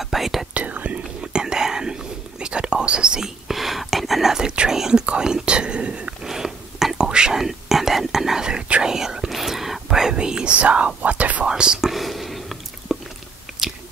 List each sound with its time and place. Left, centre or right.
0.0 s whispering: centre
0.6 s whispering: right
3.4 s whispering: centre; by 6.1 s right
6.2 s whispering: centre
8.5 s whispering: right
10.5 s speech: right
11.0 s whispering: right
11.4 s whispering: centre
11.9 s a sound: centre
13.5 s chewing: centre